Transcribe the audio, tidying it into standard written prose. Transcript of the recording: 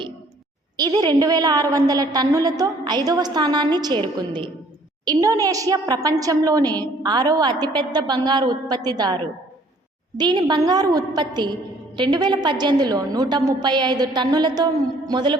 ఇది 2600 టన్నులతో ఐదవ స్థానాన్ని చేరుకుంది. ఇండోనేషియా ప్రపంచంలోనే ఆరవ అతిపెద్ద బంగారు ఉత్పత్తిదారు. దీని బంగారు ఉత్పత్తి 2018లో 135 టన్నులతో మొదలు.